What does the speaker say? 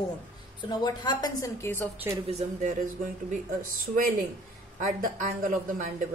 Bone. So now what happens in case of cherubism, there is going to be a swelling at the angle of the mandible.